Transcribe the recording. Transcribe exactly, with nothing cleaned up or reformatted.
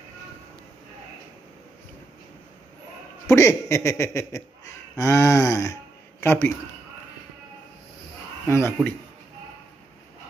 புடி. ஆ காப்பி ஆ குடி.